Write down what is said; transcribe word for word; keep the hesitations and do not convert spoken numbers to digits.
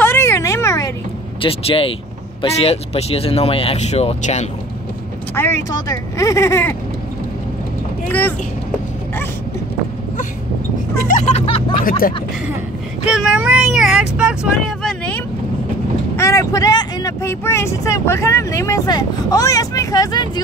Told her your name already. Just Jay. But she has, but she doesn't know my actual channel. I already told her. Cause, Cause remember in your Xbox One you have a name? And I put it in a paper and she said, what kind of name is it? Oh, yes, my cousin.